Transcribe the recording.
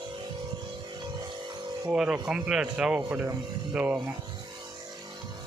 ફુવારો કમ્પ્લીટ જવો પડે આમ દવામાં.